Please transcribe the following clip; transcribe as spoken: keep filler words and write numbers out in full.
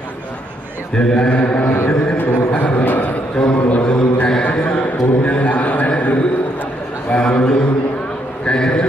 Hiện nay ban tổ chức tiếp tục phát thưởng cho nội dung chạy tiếp sức bốn nhân tám trăm mét nữ và nội dung chạy tiếp.